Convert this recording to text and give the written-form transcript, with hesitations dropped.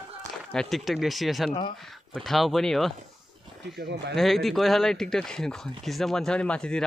यहाँ TikTok destination ठाउँ पनि हो। यदि कोहीलाई टिकटक खिच्न मन छ भने माथितिर।